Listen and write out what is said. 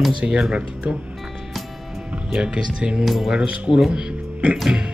No sé, ya al ratito, ya que esté en un lugar oscuro.